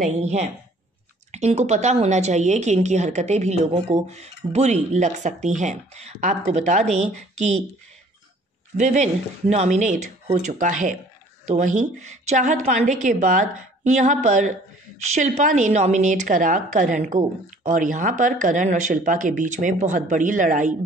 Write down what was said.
नहीं है। इनको पता होना चाहिए कि इनकी हरकतें भी लोगों को बुरी लग सकती हैं। आपको बता दें कि विविन नॉमिनेट हो चुका है। तो वहीं चाहत पांडे के बाद यहाँ पर शिल्पा ने नॉमिनेट करा करण को और यहाँ पर करण और शिल्पा के बीच में बहुत बड़ी लड़ाई।